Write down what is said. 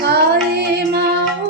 আয়ে মা।